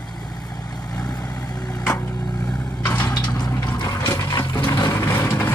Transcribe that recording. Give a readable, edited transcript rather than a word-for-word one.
(no speech)